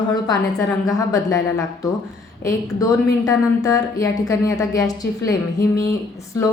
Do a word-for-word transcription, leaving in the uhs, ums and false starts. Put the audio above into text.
हळूहळू पाण्याचा रंग हा बदलायला लागतो. एक दोन मिनटानंतर या ठिकाणी आता गॅसची फ्लेम ही मी स्लो.